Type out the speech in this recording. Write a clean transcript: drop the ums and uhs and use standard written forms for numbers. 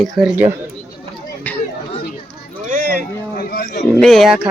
કરજો બે આખા.